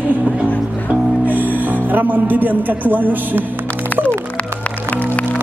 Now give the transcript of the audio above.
Роман Дыбенко, клавиши.